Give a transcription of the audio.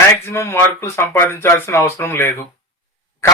Maximum మార్కులు సంపాదించాల్సిన అవసరం లేదు.